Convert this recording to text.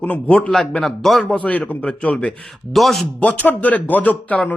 কোনো ভোট লাগবে না, 10 বছর এরকম করে চলবে। 10 বছর ধরে গজব চালানোর।